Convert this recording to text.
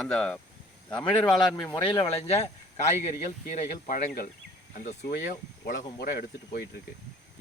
அந்த தமிழர் வேளாண்மை முறையில் விளைஞ்ச காய்கறிகள், கீரைகள், பழங்கள் அந்த சுவையை உலகம் பூரா எடுத்துகிட்டு போயிட்டுருக்கு.